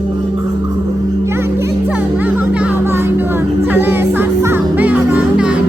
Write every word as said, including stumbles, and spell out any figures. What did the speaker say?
ยังคิดถึงและมองดาวบางดวงทะเลซัดฝั่งไม่รังนาง.